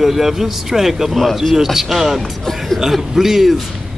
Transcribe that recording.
You have to strike a match, you just chant and blaze.